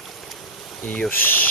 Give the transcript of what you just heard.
よし。